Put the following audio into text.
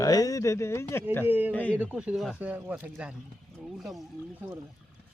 এই যে একটা। এটা কষে দেওয়া আছে, ও থাকি জানি উল্টা মুখে করে।